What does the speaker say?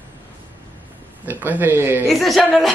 Después de... Eso ya no la